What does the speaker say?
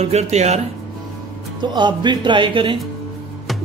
Burger तैयार है, तो आप भी ट्राई करें।